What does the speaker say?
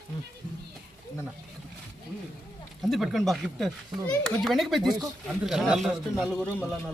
అందరు పట్టుకోండి బా గిఫ్ట్. కొంచెం వెనక్కి పోయి తీసుకో. అందరు. నలుగురు మళ్ళీ.